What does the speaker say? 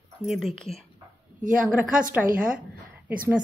ये देखिए, ये अंगरखा स्टाइल है, इसमें।